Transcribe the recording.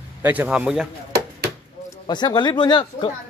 Đây chụp hầm nhá. Và xem clip luôn nhá.